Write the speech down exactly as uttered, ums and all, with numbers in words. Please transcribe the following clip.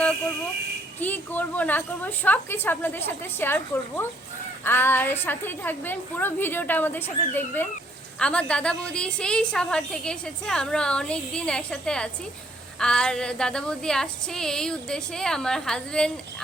করব, কি করব না করব সব কিছু আপনাদের সাথে শেয়ার করব। আর সাথেই থাকবেন, পুরো ভিডিওটা আমাদের সাথে দেখবেন। আমার দাদা বৌদি সেই সাভার থেকে এসেছে, আমরা অনেক দিন একসাথে আছি। আর দাদা বৌদি আসছে এই উদ্দেশ্যে, আমার হাজবেন্ড।